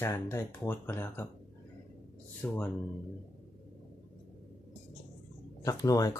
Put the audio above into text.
จารย์ได้โพสต์ไปแล้วครับ ส่วน หลักหน่วย